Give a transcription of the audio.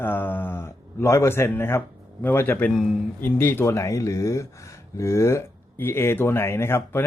100%นะครับ ไม่ว่าจะเป็นอินดี้ตัวไหนหรือ EA ตัวไหนนะครับเพราะ